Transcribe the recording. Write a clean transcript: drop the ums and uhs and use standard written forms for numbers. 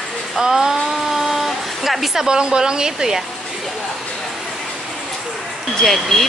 Oh, nggak bisa bolong-bolongnya itu ya? Jadi